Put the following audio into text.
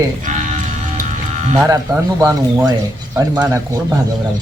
મારા તનનું બાનું હોય અને મારા કોળ ભાગવરાવ.